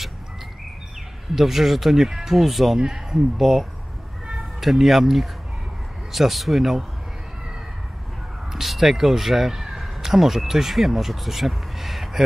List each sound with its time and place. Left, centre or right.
1.3 s speech: centre
2.8 s speech: centre
8.5 s speech: centre